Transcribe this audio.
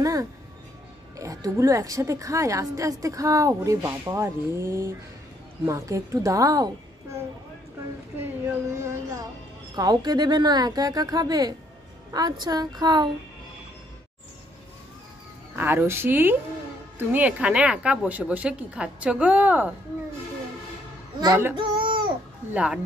না, এতগুলো একসাথে খায়, আস্তে আস্তে খাও। ওরে বাবা রে, মাকে একটু দাও। কাউকে দেবে না, একা একা খাবে। আচ্ছা খাও। আরশি, তুমি এখানে একা বসে বসে কি খাচ্ছ গো? বলো। লাড্ডু।